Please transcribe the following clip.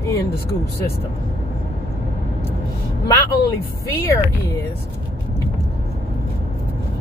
In the school system. My only fear is